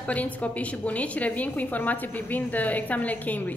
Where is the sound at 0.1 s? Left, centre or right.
Centre.